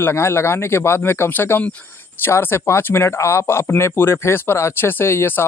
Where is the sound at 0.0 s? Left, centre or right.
Left.